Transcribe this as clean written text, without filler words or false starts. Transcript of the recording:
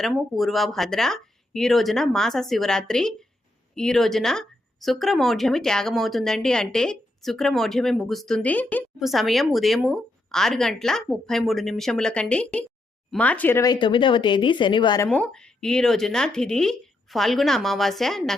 పూర్వభద్ర. ఈ రోజున మాస శివరాత్రి. ఈ రోజున శుక్రమౌఢ్యమి త్యాగమవుతుందండి. అంటే శుక్రమౌఢ్యమి ముగుస్తుంది. సమయం ఉదయము 6:33 నిమిషములకండి. మార్చి 29వ తేదీ శనివారము. ఈ రోజున తిథి ఫాల్గుణ అమావాస్య.